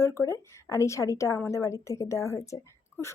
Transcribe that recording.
করে। আর এই শাড়িটা আমাদের বাড়ির থেকে দেওয়া হয়েছে। খুব।